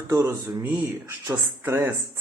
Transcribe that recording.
Хто розуміє, що стрес.